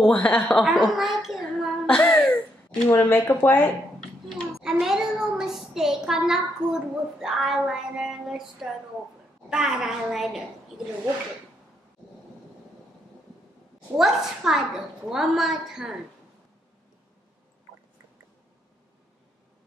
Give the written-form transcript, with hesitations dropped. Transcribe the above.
Wow. I don't like it, Mom. You want a makeup wipe? Yeah. I made a little mistake. I'm not good with the eyeliner. I'm going to start over. Bad eyeliner. You're going to whoop it. Let's try this one more time.